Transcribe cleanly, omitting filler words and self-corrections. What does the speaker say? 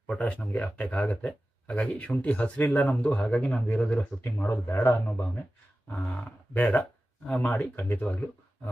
Potash ನಮಗೆ uptake ಆಗುತ್ತೆ. ಹಾಗಾಗಿ ಶುಂಠಿ ಹಸಿರಿಲ್ಲ ನಮ್ಮದು, ಹಾಗಾಗಿ ನಾನು 0-0-50 ಮಾಡೋದು ಬೇಡ ಅನ್ನೋ ಭಾವನೆ ಬೇಡ, ಮಾಡಿ ಖಂಡಿತವಾಗ್ಲೂ.